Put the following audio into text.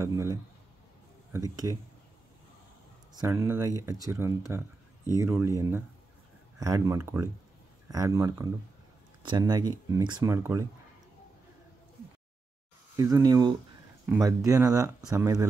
ಆದಮೇಲೆ ಅದಕ್ಕೆ ಸಣ್ಣದಾಗಿ ಹಚ್ಚಿರುವಂಥ ಈರುಳ್ಳಿಯನ್ನು ಆ್ಯಡ್ ಮಾಡ್ಕೊಳ್ಳಿ. ಆ್ಯಡ್ ಮಾಡಿಕೊಂಡು ಚೆನ್ನಾಗಿ ಮಿಕ್ಸ್ ಮಾಡ್ಕೊಳ್ಳಿ. ಇದು ನೀವು ಮಧ್ಯಾಹ್ನದ ಸಮಯದಲ್ಲಿ.